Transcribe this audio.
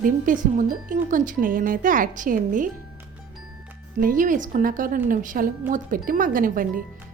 దింపేసే ముందు ఇంకొంచెం నెయ్యినైతే యాడ్ చేయండి. నెయ్యి వేసుకున్నాక 2 నిమిషాలు మూత పెట్టి మగ్గనివ్వండి.